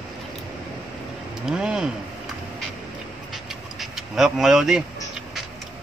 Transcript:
Sarap mga lodi.